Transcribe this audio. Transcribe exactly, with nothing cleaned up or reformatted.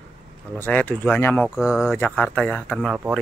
Kalau saya tujuannya mau ke Jakarta ya, Terminal Polri.